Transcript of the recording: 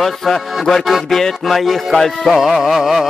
Горьких бед моих кольцо.